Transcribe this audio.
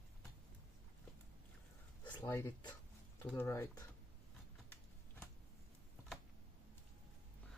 Slide it to the right.